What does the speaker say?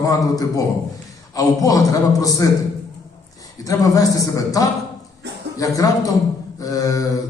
Командувати Богом. А у Бога треба просити. І треба вести себе так, як раптом.